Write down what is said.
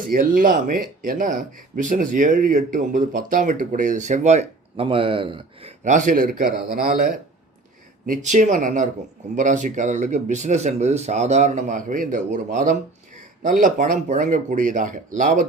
எல்லாமே. ஏன்னா பிஸ்னஸ் 7, 8, 9, 10ஆம் வீட்டுக்குடையது செவ்வாய் நம்ம ராசியில் இருக்கார். அதனால் நிச்சயமாக நல்லா இருக்கும். கும்பராசிக்காரர்களுக்கு பிஸ்னஸ் என்பது சாதாரணமாகவே இந்த ஒரு மாதம் நல்ல பணம் புழங்கக்கூடியதாக, லாப.